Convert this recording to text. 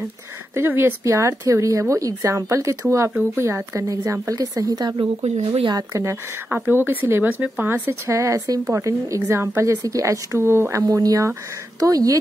तो जो VSEPR theory है वो एग्जाम्पल के थ्रू आप लोगों को याद करना है, एग्जाम्पल के सहित आप लोगों को जो है वो याद करना है। आप लोगों के सिलेबस में 5 से 6 ऐसे इंपॉर्टेंट एग्जाम्पल जैसे कि H2O, ammonia, तो ये।